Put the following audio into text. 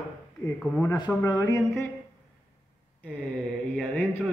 Como una sombra doliente, y adentro.